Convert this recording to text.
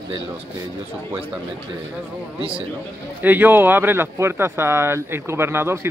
De los que ellos supuestamente dicen, ¿no? Ello abre las puertas al gobernador.